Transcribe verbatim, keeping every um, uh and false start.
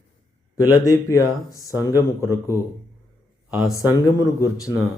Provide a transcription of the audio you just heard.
ఫిలదెల్ఫియా సంఘము కొరకు ఆ సంఘమును గూర్చిన.